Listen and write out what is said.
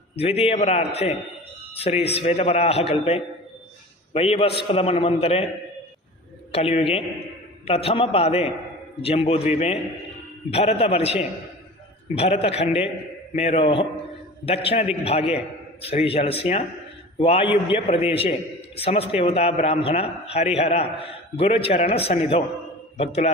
ద్వితీయ పరార్థే శ్రీ శ్వేతవరాహకల్పే వైవస్వతమన్వంతరే కలియుగే ప్రథమపాదే జంబూద్వీపే భరతవర్షే భరతఖండే మేరోః దక్షిణదిగ్భాగే శ్రీశైలస్య వాయువ్య ప్రదేశే సమస్తదేవతా బ్రాహ్మణ హరిహర గురుచరణ సన్నిధౌ. భక్తుల.